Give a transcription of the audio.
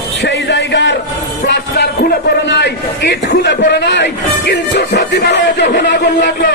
সেই জায়গার প্লাস্টার খুলে পড়ে নাই, ইট খুলে পড়ে নাই, কিন্তু সচিবালয়ে যখন আগুন লাগলো।